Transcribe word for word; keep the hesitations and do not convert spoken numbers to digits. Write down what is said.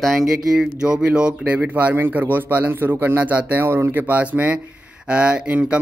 बताएंगे कि जो भी लोग रेबिट फार्मिंग खरगोश पालन शुरू करना चाहते हैं और उनके पास में इनकम।